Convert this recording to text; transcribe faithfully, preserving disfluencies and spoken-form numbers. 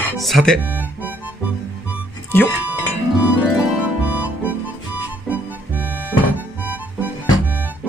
さて、よっ。